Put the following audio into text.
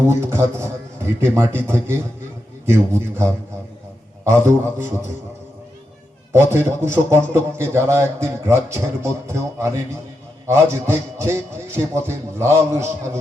উৎখাত ভিটে মাটি থেকে, কেউ উৎখাত আদর্শ থেকে। পথের কুশকণ্টককে যারা একদিন গ্রাহ্যের মধ্যেও আনেনি, আজ দেখছে সে পথে লাল শালু।